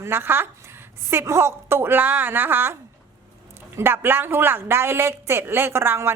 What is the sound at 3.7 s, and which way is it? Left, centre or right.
Speech, right.